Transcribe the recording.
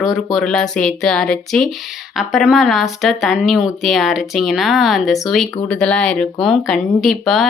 ஒரு பொருளாக சேர்த்து அரைச்சி அப்புறமா லாஸ்ட்டாக தண்ணி ஊற்றி அரைச்சிங்கன்னா அந்த சுவை கூடுதலாக இருக்கும். கண்டிப்பாக.